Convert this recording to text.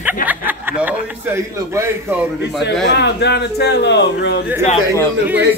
No, he said he looked way colder than my daddy. Wow, Donatello, bro. He said he looked way